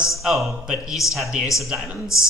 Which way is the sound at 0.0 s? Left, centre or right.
Centre.